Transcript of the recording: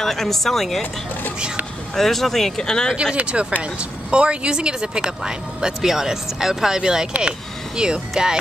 I'm selling it. There's nothing I can, and Or giving it to a friend. Or using it as a pickup line. Let's be honest. I would probably be like, hey, you, guy.